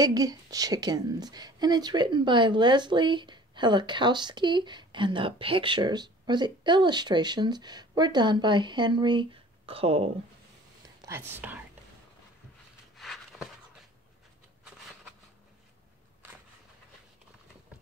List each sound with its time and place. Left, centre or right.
0.0 s a woman's voice: centre
11.0 s speech: centre
12.9 s a sound: centre